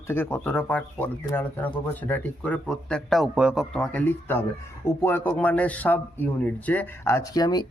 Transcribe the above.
থেকে কতটা পার্ট পরের দিন আলোচনা করবো সেটা ঠিক করে প্রত্যেকটা উপ একক তোমাকে লিখতে হবে। উপ একক মানে সাব ইউনিট, যে আজকে আমি